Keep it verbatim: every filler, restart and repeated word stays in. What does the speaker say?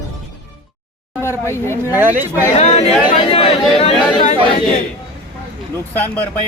भरपाई ही मिळालीच पाहिजे. नुकसान भरपाई.